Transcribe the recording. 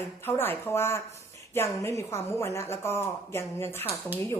เท่าไหร่เพราะว่ายังไม่มีความมุมานะ แล้วก็ยังขาดตรงนี้อยู่